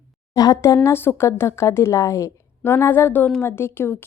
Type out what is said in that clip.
चाहत्यांना सुखद धक्का दिला आहे. 2002मध्ये क्योंकि.